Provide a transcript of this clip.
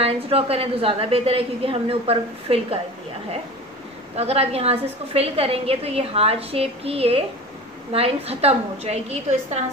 Lines draw करें तो ज़्यादा बेहतर है क्योंकि हमने ऊपर फिल कर दिया है। तो अगर आप यहाँ से इसको फिल करेंगे तो ये हार्ट शेप की ये लाइन ख़त्म हो जाएगी। तो इस तरह।